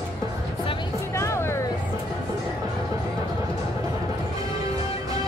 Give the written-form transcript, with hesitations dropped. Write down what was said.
$72.